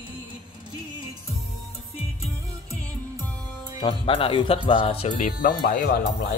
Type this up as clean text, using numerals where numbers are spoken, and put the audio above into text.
Rồi, bác nào yêu thích và sự đẹp bóng bẩy và lộng lẫy.